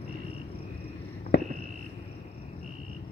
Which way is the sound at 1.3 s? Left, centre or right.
Left.